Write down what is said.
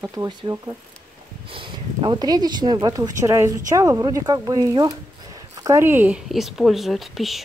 Ботвой свеклы. А вот редичную ботву вчера изучала, вроде как бы ее в Корее используют в пищу.